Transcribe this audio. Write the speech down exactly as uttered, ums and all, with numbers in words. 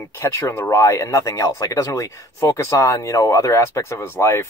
Catcher in the Rye and nothing else. Like, it doesn't really focus on, you know, other aspects of his life.